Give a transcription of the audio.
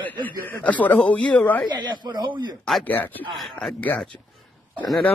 That's good. That's for the whole year, right? Yeah, that's for the whole year. I got you. I got you.